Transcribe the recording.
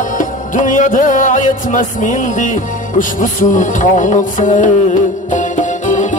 Dunyoda yetmas mendi ushbu sultonlik sana.